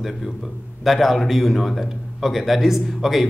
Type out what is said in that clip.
The pupil. That already you know that. Okay, that is okay.